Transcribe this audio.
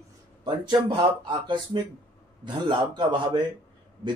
पंचम भाव आकस्मिक धन लाभ का भाव है।